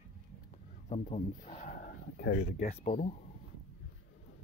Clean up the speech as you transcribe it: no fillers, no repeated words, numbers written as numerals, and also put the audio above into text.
Sometimes I carry the gas bottle.